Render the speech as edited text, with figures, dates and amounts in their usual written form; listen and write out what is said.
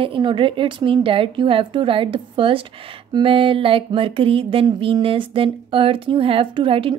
In order, it's mean that you have to write the first like Mercury, then Venus, then Earth. You have to write in